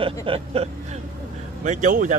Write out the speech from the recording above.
Mấy chú sao?